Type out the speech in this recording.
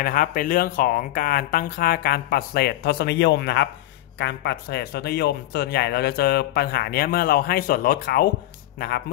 นะครับเป็นเรื่องของการตั้งค่าการปัดเศษทศนิยมนะครับ การปัดเศษทศนิยม ส่วนใหญ่เราจะเจอปัญหานี้เมื่อเราให้ส่วนลดเขานะครับ